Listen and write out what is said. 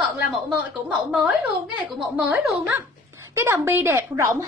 Là mẫu mới, cũng mẫu mới luôn, cái này cũng mẫu mới luôn á. Cái đầm bi đẹp rộng.